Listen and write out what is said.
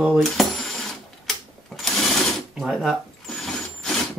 Slowly, like that.